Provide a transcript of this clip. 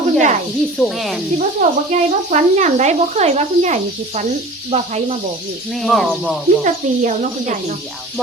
คุณยาย มีโชค แม่น สิบ่โศกบ่ใหญ่บ่ฝันยามใดบ่เคยว่าคุณยายนี่สิฝันว่าไผมาบอกนี่ แม่ บ่บ่ มีแต่ตีเอาเนาะคุณยายเนาะ ตีเอา